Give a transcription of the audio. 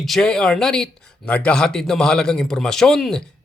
JR Narit, naghahatid ng mahalagang impormasyon.